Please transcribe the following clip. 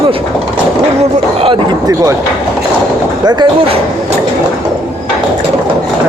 Vur. Vur vur vur. Hadi gitti gol. Berkay vur.